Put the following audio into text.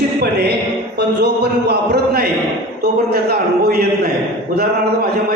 निश्चितपणे, पण जोपर्यंत वापरत नाही तोपर्यंत त्याचा अनुभव येत नाही. उदाहरणार्थ माझ्या.